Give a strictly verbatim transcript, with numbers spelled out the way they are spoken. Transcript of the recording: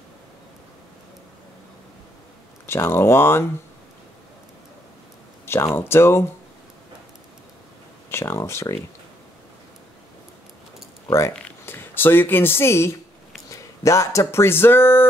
Channel one, channel two, channel three. Right. So you can see that to preserve